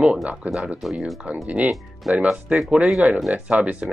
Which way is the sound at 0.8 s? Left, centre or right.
Centre.